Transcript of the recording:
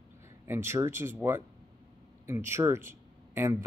And church is what, and church and